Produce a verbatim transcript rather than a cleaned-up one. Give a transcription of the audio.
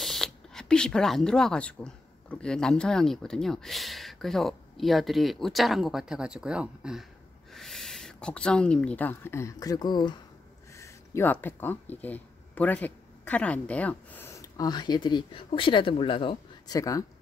햇빛이 별로 안 들어와가지고, 그리고 남서향이거든요. 그래서 이 아들이 웃자란 것 같아가지고요. 예. 걱정입니다. 예. 그리고 요 앞에 거 이게 보라색 카라인데요. 아, 얘들이 혹시라도 몰라서 제가.